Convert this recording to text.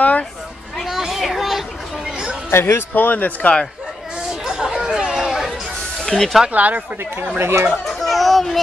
And who's pulling this car? Can you talk louder for the camera here?